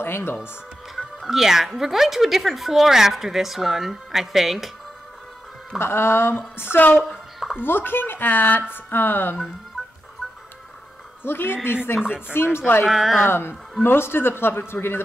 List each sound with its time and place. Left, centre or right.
0.0 s a woman's voice: left
0.9 s speech: centre
5.8 s a woman's voice: left
11.2 s a woman's voice: left
12.0 s speech: centre
12.4 s a woman's voice: left
12.9 s speech: centre
13.3 s a woman's voice: left